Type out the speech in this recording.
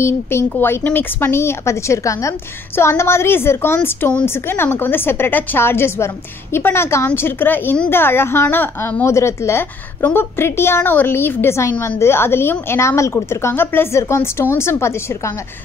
Green, pink, ஒயிட்னு mix பண்ணி பதிச்சிருக்காங்க. So அந்த மாதிரி ஜிர்கான் ஸ்டோன்ஸுக்கு நமக்கு வந்து செப்பரேட்டாக சார்ஜஸ் வரும். இப்போ நான் காமிச்சிருக்கிற இந்த அழகான மோதிரத்தில் ரொம்ப ப்ரிட்டியான ஒரு லீஃப் டிசைன் வந்து அதுலேயும் எனாமல் கொடுத்துருக்காங்க, ப்ளஸ் ஜிர்கான் ஸ்டோன்ஸும் பதிச்சிருக்காங்க.